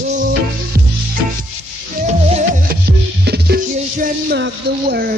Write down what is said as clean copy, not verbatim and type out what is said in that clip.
Yeah. Children, mark the word.